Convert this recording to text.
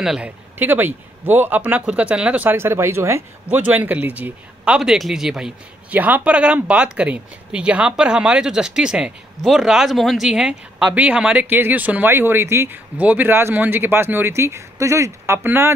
Channel है, ठीक है भाई, वो अपना खुद का चैनल है, तो सारे सारे भाई जो हैं वो ज्वाइन कर लीजिए। अब देख लीजिए भाई, यहाँ पर अगर हम बात करें तो यहाँ पर हमारे जो जस्टिस हैं वो राजमोहन जी हैं। अभी हमारे केस की सुनवाई हो रही थी वो भी राजमोहन जी के पास में हो रही थी। तो जो अपना